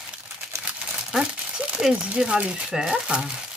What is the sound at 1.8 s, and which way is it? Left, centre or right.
Speech, centre.